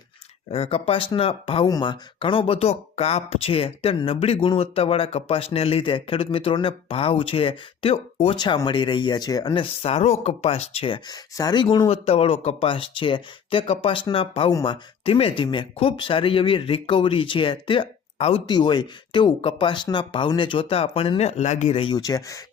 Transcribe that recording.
કપાસના ભાવમાં ઘણો બધો કાપ છે તે નબળી ગુણવત્તાવાળા કપાસને લીધે ખેડૂત મિત્રોને ભાવ છે તે ઓછા મળી રહ્યા છે અને સારો કપાસ છે, સારી ગુણવત્તાવાળો કપાસ છે, તે કપાસના ભાવમાં ધીમે ધીમે ખૂબ સારી એવી રિકવરી છે તે આવતી હોય તેવું કપાસના ભાવને જોતા આપણને લાગી રહ્યું છે.